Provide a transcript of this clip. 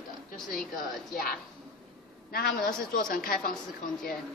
的，就是一个家。那他们都是做成开放式空间。